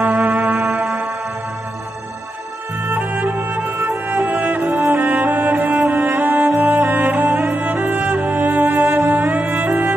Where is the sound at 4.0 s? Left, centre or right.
Right.